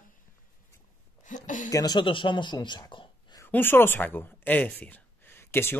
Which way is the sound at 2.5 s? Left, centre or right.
Left.